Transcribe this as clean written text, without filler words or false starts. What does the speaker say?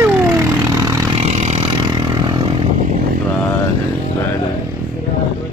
Keren.